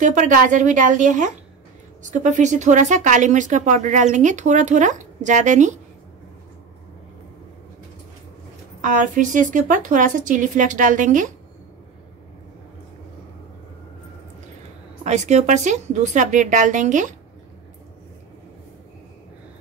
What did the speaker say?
इसके ऊपर गाजर भी डाल दिया है। इसके ऊपर फिर से थोड़ा सा काली मिर्च का पाउडर डाल देंगे, थोड़ा थोड़ा, ज़्यादा नहीं। और फिर से इसके ऊपर थोड़ा सा चिली फ्लेक्स डाल देंगे और इसके ऊपर से दूसरा ब्रेड डाल देंगे।